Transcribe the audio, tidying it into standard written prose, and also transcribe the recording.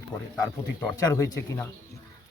করে, তার প্রতি টর্চার হয়েছে কিনা।